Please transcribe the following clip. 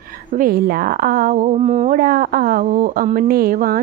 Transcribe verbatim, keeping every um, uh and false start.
વેલા આવો મોડા આવો અમને.